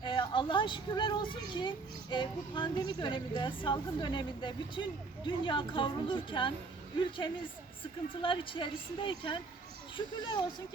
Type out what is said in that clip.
Allah'a şükürler olsun ki bu pandemi döneminde, salgın döneminde bütün dünya kavrulurken, ülkemiz sıkıntılar içerisindeyken şükürler olsun ki.